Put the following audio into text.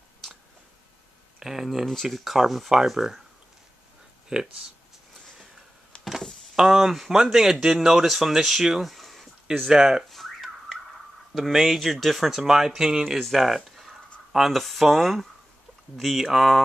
And then you see the carbon fiber hits. One thing I did notice from this shoe is that the major difference, in my opinion, is that on the foam, the